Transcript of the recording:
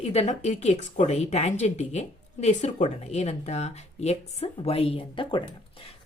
ಇದಕ್ಕೆ ಎಕ್ಸ್ ಕೊಡೋಣ. ಈ ಟ್ಯಾಂಜೆಂಟಿಗೆ ಒಂದು ಹೆಸರು ಕೊಡೋಣ. ಏನಂತ? ಎಕ್ಸ್ ವೈ ಅಂತ ಕೊಡೋಣ.